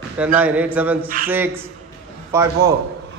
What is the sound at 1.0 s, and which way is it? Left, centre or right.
Speech, right.